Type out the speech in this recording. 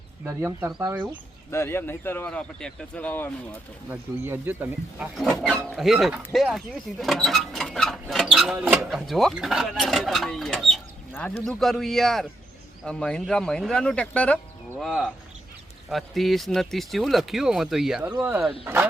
દરિયામાં તરતા હોય એવું. દરિયા નહીં તરવાનું, આપણે ટ્રેક્ટર ચલાવવાનું હતો. ના, જોઈએ જો તમે. હે હે, આ કેવી સીધો. આ જો. જુદું કરી નાખ્યું તમે યાર. ના જુદું કરું યાર, આ મહિન્દ્રાનું ટ્રેક્ટર. વાહ. આ 30 ને 30 જેવું લખ્યું આમાં તો યાર. કરવું.